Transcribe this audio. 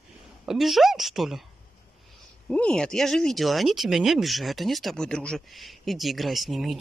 Обижают, что ли? Нет, я же видела, они тебя не обижают, они с тобой дружат. Иди играй с ними.